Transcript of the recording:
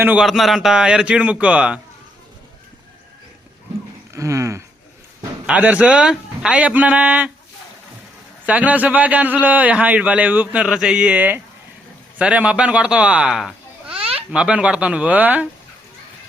నువ్వు కొడుతున్నారంట. ఎర చీడు ముక్కు. ఆదర్శు హాయ్ చెప్పనానా, సంక్రాంతి శుభాకాంక్షలు. ఇటు భలే ఊపుతున్నాడు రా చెయ్యి. సరే, మా అబ్బాయిని కొడతావా? మా అబ్బాయిని కొడతావు నువ్వు?